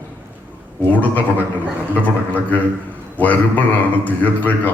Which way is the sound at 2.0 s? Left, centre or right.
Left.